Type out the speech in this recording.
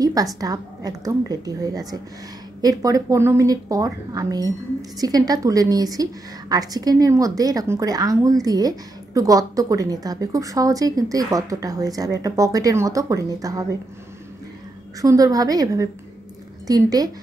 বা স্টাফ একদম রেডি হয়ে গেছে। এরপরে 15 মিনিট পর আমি চিকেনটা তুলে নিয়েছি। আর চিকেনের মধ্যে এরকম করে আঙুল দিয়ে একটু গর্ত করে নিতে হবে। খুব সহজেই কিন্তু এই গর্তটা হয়ে যাবে, একটা পকেটের মতো করে নিতে হবে সুন্দরভাবে। এভাবে তিনটে।